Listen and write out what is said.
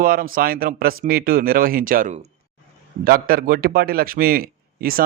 గురువారం సాయంత్రం press meet నిర్వహించారు. డాక్టర్ గొట్టిపాటి లక్ష్మి ఈ.